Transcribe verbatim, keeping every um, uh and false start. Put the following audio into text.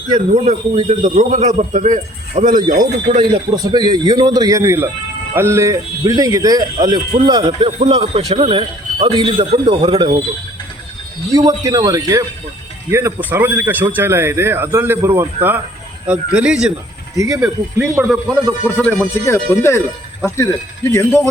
ನೋಡಬೇಕು, ಇದರಿಂದ ರೋಗಗಳು ಬರ್ತವೆ, ಅವೆಲ್ಲ ಯಾವುದು ಕೂಡ ಇಲ್ಲ. ಪುರಸಭೆಗೆ ಏನು ಅಂದರೆ ಏನೂ ಇಲ್ಲ. ಅಲ್ಲಿ ಬಿಲ್ಡಿಂಗ್ ಇದೆ, ಅಲ್ಲಿ ಫುಲ್ ಆಗುತ್ತೆ. ಫುಲ್ ಆದ ತಕ್ಷಣವೇ ಅದು ಇಲ್ಲಿಂದ ಬಂದು ಹೊರಗಡೆ ಹೋಗೋದು. ಇವತ್ತಿನವರೆಗೆ ಏನು ಸಾರ್ವಜನಿಕ ಶೌಚಾಲಯ ಇದೆ, ಅದರಲ್ಲಿ ಬರುವಂಥ ಆ, ಗಲೀಜನ್ನು ತೆಗಿಬೇಕು, ಕ್ಲೀನ್ ಮಾಡಬೇಕು ಅನ್ನೋದು ಪುರಸಭೆ ಮನಸ್ಸಿಗೆ ಬಂದೇ ಇಲ್ಲ. ಅಷ್ಟಿದೆ. ಇದು ಹೆಂಗೋ.